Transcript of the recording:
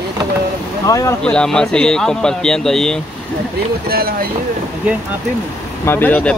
Y la vamos a seguir compartiendo ahí. Primo, tíralas ahí. ¿Quién? Ah, primo. Más videos de